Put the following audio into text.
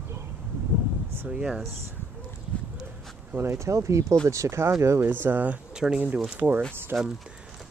So yes, when I tell people that Chicago is turning into a forest, I'm